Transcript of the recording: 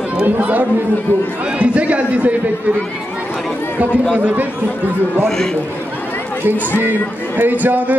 Onurlar vuruldu, dize geldi zeybeklerin. Kapında nöbet tuttu yıllar yılı. Gençliğim, heyecanım.